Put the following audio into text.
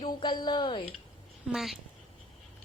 ดูกันเลย มา